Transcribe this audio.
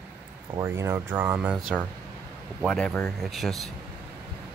Or, you know, dramas or whatever. It's just.